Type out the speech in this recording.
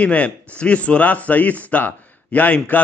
Svi su rasa ista, ja im kažem.